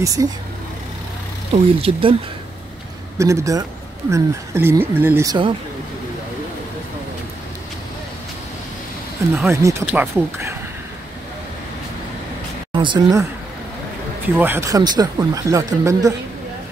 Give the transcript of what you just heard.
رئيسي طويل جدا. بنبدأ من اليسار، ان هاي هني تطلع فوق. ما زلنا في 1/5 والمحلات مبندة.